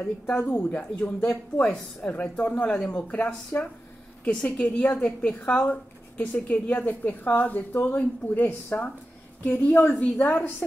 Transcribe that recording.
Dictadura y un después, el retorno a la democracia, que se quería despejar de toda impureza, quería olvidarse.